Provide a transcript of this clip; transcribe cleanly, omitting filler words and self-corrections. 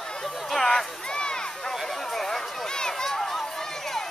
过来。